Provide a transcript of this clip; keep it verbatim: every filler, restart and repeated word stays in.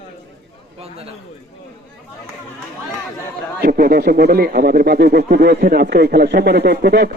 সুপ্রিয় দর্শক মন্ডলী, আমাদের মাঝে উপস্থিত রয়েছেন আজকের এই খেলার সম্মানিত উদ্বোধক।